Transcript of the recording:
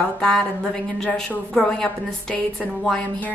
About that and living in Rzeszów, growing up in the States, and why I'm here.